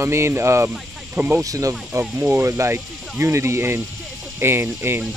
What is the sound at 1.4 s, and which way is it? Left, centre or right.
Speech, right.